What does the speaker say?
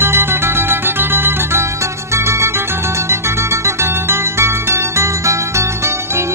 (no speech)